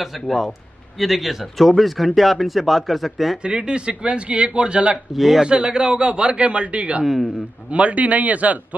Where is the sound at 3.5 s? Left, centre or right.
Right.